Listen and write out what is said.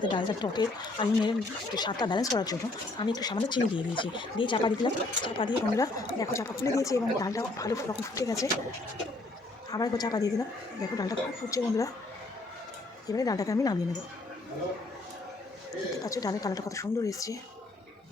ডালটা টকের আর নুনের স্বাদটা ব্যালেন্স করার জন্য আমি একটু সামান্য চিনি দিয়ে দিয়েছি। দিয়ে চাপা দিয়ে দিলাম। চাপা দিয়ে বন্ধুরা দেখো চাপা খুলে দিয়েছি এবং ডালটা ভালো রকম ফুটে গেছে। আবার একবার চাপা দিয়ে দিলাম। দেখো ডালটা খুব ফুটছে বন্ধুরা। এবারে ডালটাকে আমি নামিয়ে নেবো। দেখতে পাচ্ছ ডালের কালারটা কত সুন্দর এসছে।